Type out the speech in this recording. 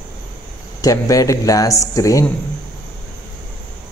Tempered glass screen.